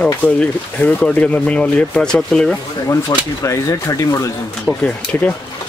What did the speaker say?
Okay, heavy quality के अंदर मिलने वाली है। प्राइस बात कर लेगा 140 प्राइस है, 30 मॉडल। ओके ठीक है।